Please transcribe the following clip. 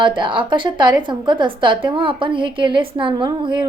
आकाशात तारे चमकत असतात, तेव्हा आपण हे केले स्नान, म्हणून हे.